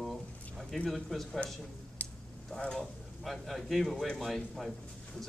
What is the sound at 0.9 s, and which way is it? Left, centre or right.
Speech, centre.